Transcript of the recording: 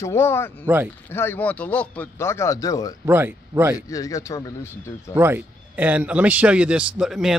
You want, and how you want it to look, but I got to do it. Right, right. Yeah, you got to turn me loose and do things. Right. And let me show you this, man.